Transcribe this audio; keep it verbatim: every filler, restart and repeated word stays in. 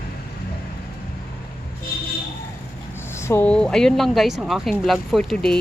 So, ayun lang guys ang aking vlog for today.